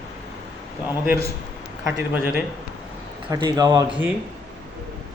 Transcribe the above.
তো আমাদের খাঁটির বাজারে খাঁটি গাওয়া ঘি।